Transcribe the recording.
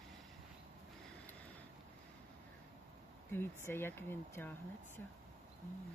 Дивіться, як він тягнеться.